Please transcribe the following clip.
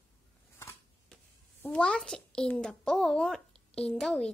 What's in the bowl in the